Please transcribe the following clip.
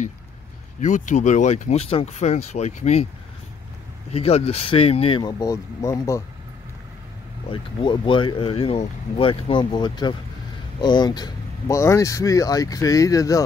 YouTuber like Mustang fans like me, he got the same name about Mamba, like black, you know, Black Mamba, whatever. And but honestly, I created that.